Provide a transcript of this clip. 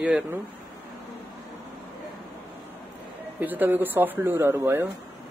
यो हेर्नु, यो चाहिँ तपाईँको सफ्ट लुरहरू भयो।